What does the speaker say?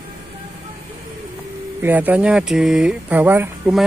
Kelihatannya di bawah lumayan.